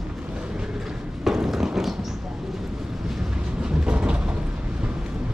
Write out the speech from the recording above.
Christmas Day.